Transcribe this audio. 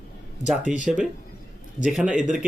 জাতি হিসেবে, যেখানে এদেরকে।